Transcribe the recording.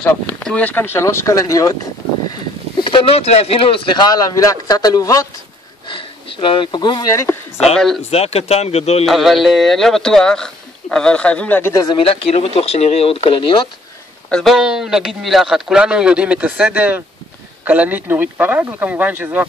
עכשיו, תראו, יש כאן שלוש כלניות קטנות ואפילו, סליחה על המילה, קצת עלובות, שלא ייפגעו ממני, אבל זה הקטן גדול. אבל אני לא בטוח, אבל חייבים להגיד על זה מילה, כי לא בטוח שנראה עוד כלניות. אז בואו נגיד מילה אחת, כולנו יודעים את הסדר, כלנית נורית פרג, וכמובן שזו.